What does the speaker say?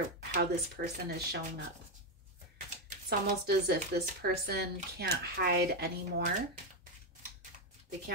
How this person is showing up. It's almost as if this person can't hide anymore. They can't.